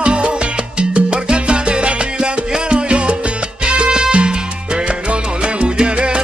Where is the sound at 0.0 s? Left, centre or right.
Right.